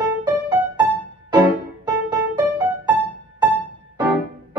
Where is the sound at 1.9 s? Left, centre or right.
Centre.